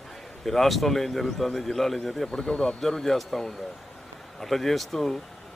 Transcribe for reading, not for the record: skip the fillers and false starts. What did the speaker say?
ఈ రాష్ట్రంలో ఏం జరుగుతుంది, జిల్లాలో ఏం జరుగుతుంది ఎప్పటికప్పుడు అబ్జర్వ్ చేస్తూ ఉండాలి. అట్లా చేస్తూ.